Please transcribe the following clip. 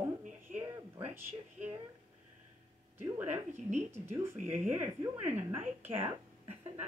Comb your hair, brush your hair, do whatever you need to do for your hair. If you're wearing a nightcap,